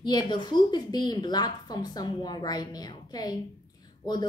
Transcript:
Yeah, the truth is being blocked from someone right now, okay? Or the